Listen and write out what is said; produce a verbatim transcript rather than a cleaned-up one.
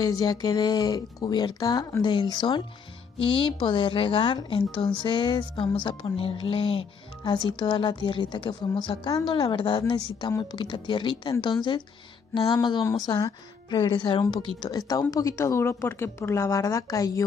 Pues ya quede cubierta del sol y poder regar. Entonces vamos a ponerle así toda la tierrita que fuimos sacando. La verdad necesita muy poquita tierrita, entonces nada más vamos a regresar un poquito. Está un poquito duro porque por la barda cayó.